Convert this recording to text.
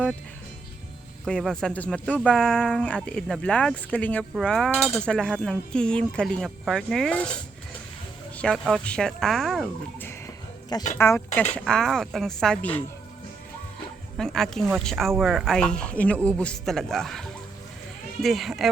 Kuya Val Santos Matubang, Ate Edna Vlogs, Kalingap Rab, sa lahat ng team, Kalingap Partners. Shout out, shout out. Cash out, cash out, ang sabi. Ang aking watch hour ay inuubos talaga. Hindi,